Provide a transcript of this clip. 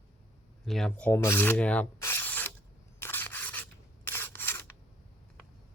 นี่ครับคมแบบนี้เลยครับ